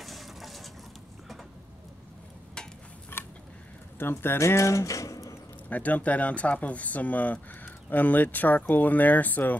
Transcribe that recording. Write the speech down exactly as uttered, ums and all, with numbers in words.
Dump that in. I dumped that on top of some uh, unlit charcoal in there, so.